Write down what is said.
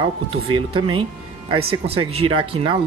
O cotovelo também. Aí você consegue girar aqui na